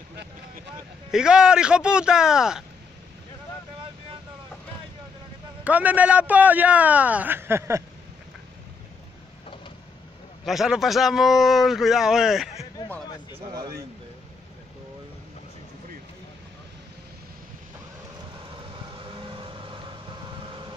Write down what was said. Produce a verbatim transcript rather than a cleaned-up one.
Igor, hijo puta. ¡Cómeme la polla! Pasar no pasamos, cuidado, eh. Muy malamente, muy malamente. Esto es sin sufrir.